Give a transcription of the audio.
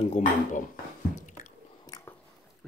Gommempan.